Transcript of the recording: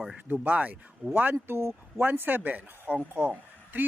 Dubai, 1217 Hong Kong,